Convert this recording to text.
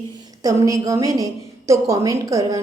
તમને ગમે ને તો કોમેન્ટ કરવાનું.